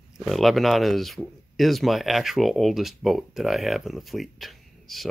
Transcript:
Lebanon is my actual oldest boat that I have in the fleet.